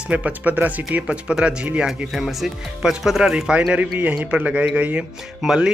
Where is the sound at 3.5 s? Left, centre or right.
Right.